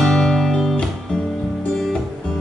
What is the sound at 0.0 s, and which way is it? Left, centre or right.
Music, centre.